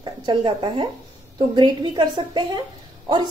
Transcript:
चल जाता है, तो ग्रेट भी कर सकते हैं। और